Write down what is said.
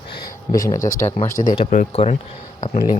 বেশি না, জাস্ট এক মাস যদি এটা প্রয়োগ করেন আপনার লিঙ্গ।